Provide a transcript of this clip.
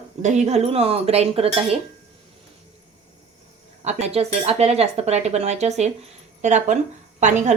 दही घालून ग्राइंड करत आहे. आपल्याला जास्त पराठे बनवायचे असेल तर आपण पाणी घालून.